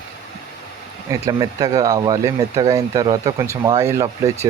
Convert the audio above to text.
ఇట్లా మెత్తగా అవ్వాలి. మెత్తగా అయిన తర్వాత కొంచెం ఆయిల్ అప్లై.